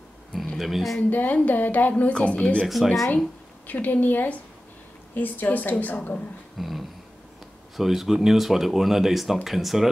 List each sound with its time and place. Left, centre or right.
0.6 s speech: centre
1.1 s speech: left
2.6 s speech: centre
3.6 s speech: left
6.6 s speech: centre